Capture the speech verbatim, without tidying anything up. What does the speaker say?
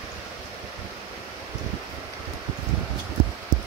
(no speech)